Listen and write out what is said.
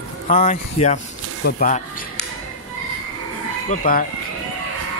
Hi, yeah, we're back. We're back.